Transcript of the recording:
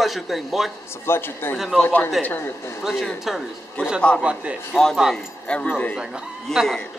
Fletcher thing, boy. It's a Fletcher thing. What you know about that? Turner thing. Fletcher and Turner's. What you know about that? All day, every day. Yeah.